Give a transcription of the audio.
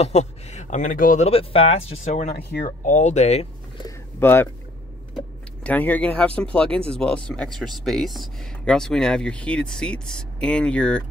I'm going to go a little bit fast just so we're not here all day. But down here you're going to have some plugins as well as some extra space. You're also going to have your heated seats and your